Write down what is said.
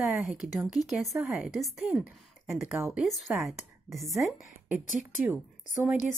बताया है कि donkey कैसा है, it is thin and the cow is fat. This is an adjective. So my dear